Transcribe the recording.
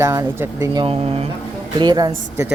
Kailangan i-check din yung clearance.